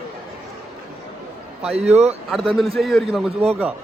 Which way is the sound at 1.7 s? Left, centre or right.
Centre.